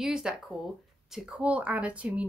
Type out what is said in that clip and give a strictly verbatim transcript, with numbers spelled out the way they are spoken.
Use that call to call Anna to me.